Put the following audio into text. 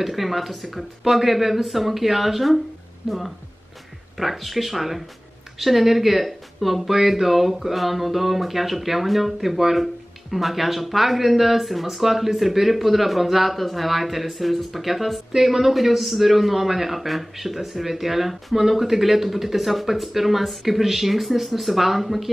Tikrai matosi, kad pagriebė visą makiažą. Nu va, praktiškai išvalė. Šiandien irgi labai daug naudojau makiažo priemonių. Tai buvo ir makiažo pagrindas, ir maskuoklis, ir berry pudra, bronzatas, highlighteris ir visas paketas. Tai manau, kad jau susidariau nuomonę apie šitą servetėlę. Manau, kad tai galėtų būti tiesiog pats pirmas kaip ir žingsnis nusivalant makiažą.